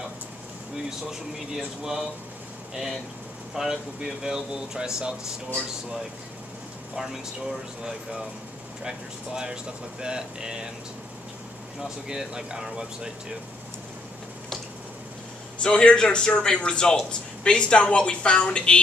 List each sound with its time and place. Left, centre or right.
2.7 s speech: centre
7.0 s speech: centre
12.1 s speech: centre
15.6 s a woman's voice: centre